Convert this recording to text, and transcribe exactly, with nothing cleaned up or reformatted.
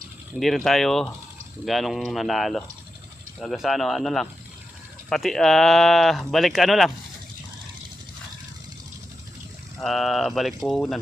Hindi rin tayo ganong nanalo. Talaga sa ano, ano lang. Pati, ah, balik ano lang. Ah, balik puhunan.